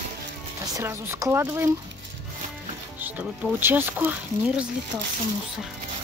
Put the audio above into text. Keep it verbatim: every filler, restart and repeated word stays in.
Это сразу складываем, чтобы по участку не разлетался мусор.